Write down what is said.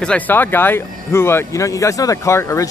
Because I saw a guy who, you guys know that cart originally.